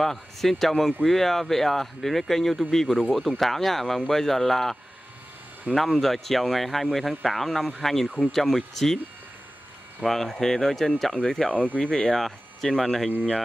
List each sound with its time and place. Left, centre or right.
0.0 s speech: centre
5.8 s speech: centre
10.0 s speech: centre
11.5 s speech: left
11.8 s speech: centre